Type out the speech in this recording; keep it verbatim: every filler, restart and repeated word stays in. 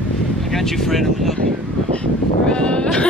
I got you, friend. I'm gonna help you. Bro.